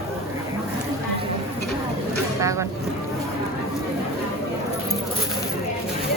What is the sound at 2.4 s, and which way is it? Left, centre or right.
Speech, centre.